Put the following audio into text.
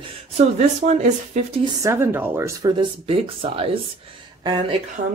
So this one is $57 for this big size, and it comes